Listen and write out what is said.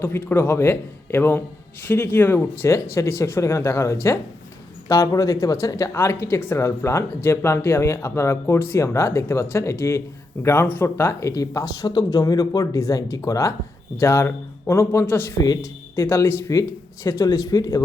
Fit করে হবে এবং সিঁড়ি কীভাবে উঠছে সেটি সেকশন এখানে দেখা রয়েছে। তারপরে দেখতে পাচ্ছেন এটা আর্কিটেকচারাল প্ল্যান, যে প্ল্যানটি আমি আপনারা করছি আমরা দেখতে পাচ্ছেন এটি গ্রাউন্ড ফ্লোরটা, এটি 5 শতক জমির উপর ডিজাইনটি করা, যার 49 fit, 43 fit, 46 fit এবং